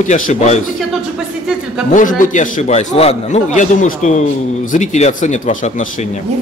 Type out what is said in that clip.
Я ошибаюсь. Может быть, я тот же посетитель, который... Может быть, я ошибаюсь. Ладно, ну, я думаю, что зрители оценят ваши отношения.